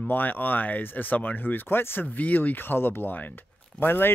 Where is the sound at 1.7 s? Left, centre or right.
Left.